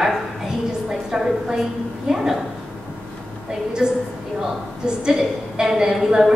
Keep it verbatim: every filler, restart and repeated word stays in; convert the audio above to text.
And he just like started playing piano. Like we just, you know, just did it. And then we let